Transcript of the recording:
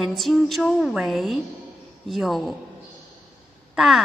睛周围有大。